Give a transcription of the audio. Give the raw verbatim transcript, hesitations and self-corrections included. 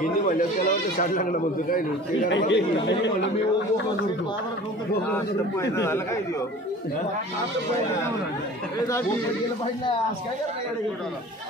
हिंदी म्हणल्यावर त्याला वाटतं साठ लागला म्हणतो काय नाही ते काय म्हणलं मी मोकळा करतो. मोकळा करतो. झालं काय देऊ? मोकळं केलं पाहिजे ना, असं काय करता?